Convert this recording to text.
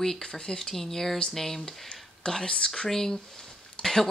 Week for 15 years named Goddess Kring.